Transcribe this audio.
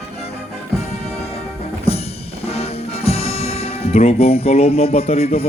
Drugą kolumną baterii.